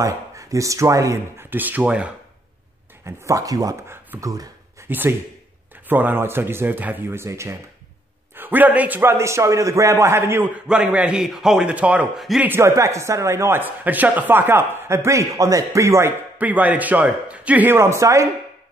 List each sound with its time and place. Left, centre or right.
0.0 s speech: right
1.5 s speech: right
3.1 s speech: right
4.2 s a sound: right
4.8 s speech: right
8.4 s speech: right
9.1 s speech: right
10.5 s a man's voice: centre
12.4 s speech: right
16.3 s speech: centre
17.6 s speech: right